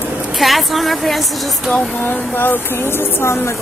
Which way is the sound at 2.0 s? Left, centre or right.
Left.